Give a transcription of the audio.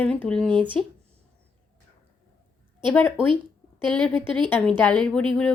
আমি তুলে নিয়েছি। এবার ওই তেলের ভেতরেই আমি ডালের বড়িগুলো।